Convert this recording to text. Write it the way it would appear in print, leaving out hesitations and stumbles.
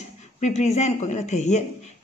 Represent có nghĩa là thể hiện.